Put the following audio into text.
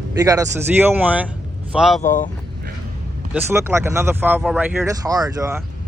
We got us a ZO1, 5.0. This look like another 5.0 right here. This hard, y'all.